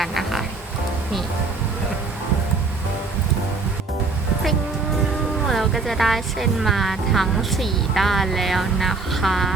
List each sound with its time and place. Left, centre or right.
0.0 s music: centre
5.5 s speech: centre